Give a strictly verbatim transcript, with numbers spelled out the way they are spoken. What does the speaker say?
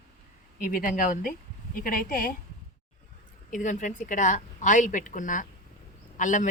ఈ విధంగా ఉంది. ఇక్కడైతే ఇదిగోండి ఫ్రెండ్స్, ఇక్కడ ఆయిల్ పెట్టుకున్న అల్లం.